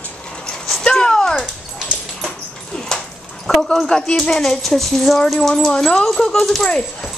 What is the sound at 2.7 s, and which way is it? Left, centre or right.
Dog, centre.